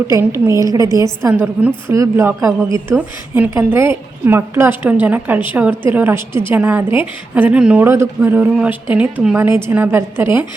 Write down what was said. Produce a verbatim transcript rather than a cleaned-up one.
Tent ಮೇಲ್ಗಡೆ ದೇವಸ್ಥಾನದವರೆಗೂ full block ಆಗೋಗಿತ್ತು. ಏನಕ್ಕಂದರೆ ಮಕ್ಕಳು ಅಷ್ಟೊಂದು ಜನ, ಕಳಶ ಹೊರ್ತಿರೋರು ಅಷ್ಟು ಜನ ಆದರೆ ಅದನ್ನು ನೋಡೋದಕ್ಕೆ ಬರೋರು ಅಷ್ಟೇ ತುಂಬಾ ಜನ ಬರ್ತಾರೆ.